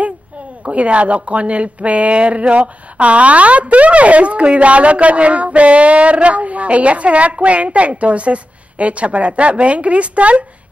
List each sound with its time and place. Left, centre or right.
0.7 s speech: right